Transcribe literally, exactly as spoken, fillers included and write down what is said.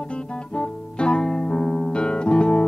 (no speech)